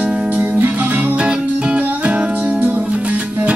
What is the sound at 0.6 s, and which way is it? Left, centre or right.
Music, right.